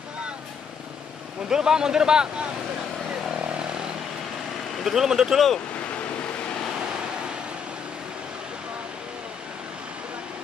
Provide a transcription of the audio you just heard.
Mundur, Pak, mundur, Pak. Mundur dulu, mundur dulu.